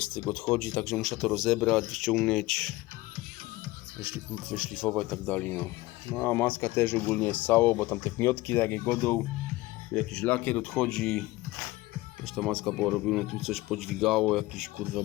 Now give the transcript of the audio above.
Z tego odchodzi, także muszę to rozebrać, wyciągnąć, wyszlifować i tak dalej, no. No a maska też ogólnie jest cało, bo tam te wgniotki, tak jak godą, tu jakiś lakier odchodzi. Też ta maska była robiona, tu coś podźwigało, jakiś kurwa.